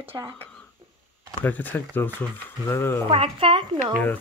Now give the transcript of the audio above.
Attack. Quack Attack? Those is that a Quack Pack? No. Yeah,